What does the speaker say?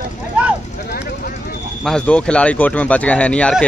महज 2 खिलाड़ी कोर्ट में बच गए हैं NER के।